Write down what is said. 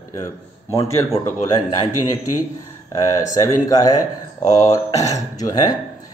Montreal protocol है 1987 का है और जो है।